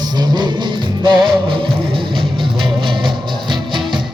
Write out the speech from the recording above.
모습이 너무 그리워.